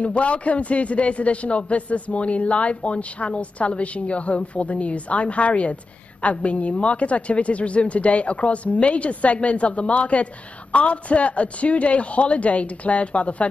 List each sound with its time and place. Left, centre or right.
0.0 s a man's voice: left